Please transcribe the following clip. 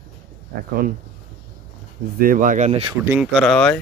এখন যে বাগানে শুটিং করা হয়।